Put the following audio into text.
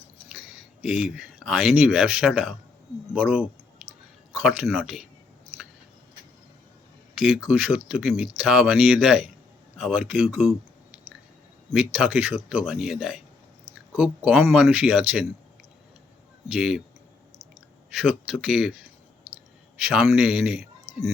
এই আইনি ব্যবসাটা বড় খটনটে। কেউ কেউ সত্যকে মিথ্যা বানিয়ে দেয়, আবার কেউ কেউ মিথ্যাকে সত্য বানিয়ে দেয়। খুব কম মানুষই আছেন যে সত্যকে সামনে এনে।